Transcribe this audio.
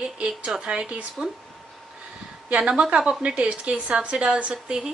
1/4 teaspoon, या नमक आप अपने टेस्ट के हिसाब से डाल सकते हैं।